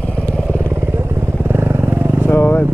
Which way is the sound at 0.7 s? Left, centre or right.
Right.